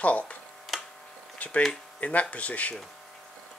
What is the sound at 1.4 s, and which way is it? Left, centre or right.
Speech, left.